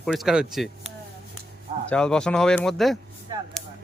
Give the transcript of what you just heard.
পরিষ্কার হচ্ছে, চাল বসানো হবে এর মধ্যে।